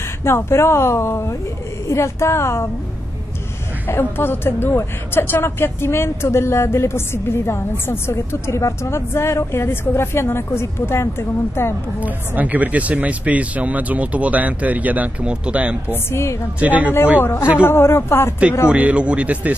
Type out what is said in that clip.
No, però in realtà è un po' tutte e due. Cioè, c'è un appiattimento delle possibilità, nel senso che tutti ripartono da zero e la discografia non è così potente come un tempo, forse. Anche perché se MySpace è un mezzo molto potente, richiede anche molto tempo. Sì, è un lavoro a parte. Te curi, lo curi te stesso.